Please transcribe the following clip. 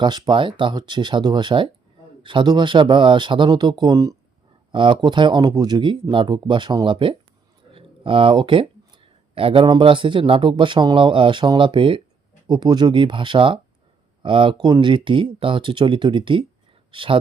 পায়? তা হচ্ছে সাধু ভাষায়। সাধু ভাষা সাধারণত কোথায় অনুপযোগী? নাটক বা সংলাপে। ওকে, 11 নম্বর আছে যে নাটক বা সংলাপে উপযোগী ভাষা কোন রীতি? তা হচ্ছে চলিত রীতি।